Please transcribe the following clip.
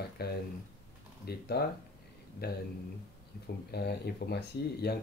Data dan informasi yang.